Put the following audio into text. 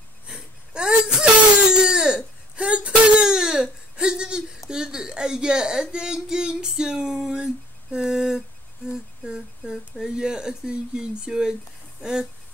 I got a thinking sword. I got a thinking sword.